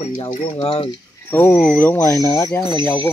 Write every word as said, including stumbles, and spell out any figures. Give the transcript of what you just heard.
Mình dầu của ngơ. Ồ đúng rồi, nè ếch gắn bình dầu của.